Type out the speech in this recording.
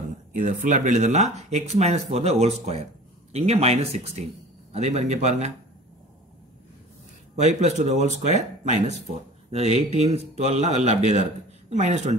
இதை ஃபுல்லாக அப்படி எழுதலாம், x minus 4 the whole square, இங்கே மைனஸ் 16. அதே மாதிரி இங்கே பாருங்க, y plus 2 the whole square minus 4. இது 18 12லாம் வெளில அப்படியே தான் இருக்குது, மைனஸ் 20.